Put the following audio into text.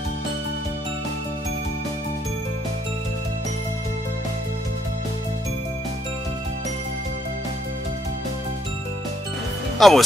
I was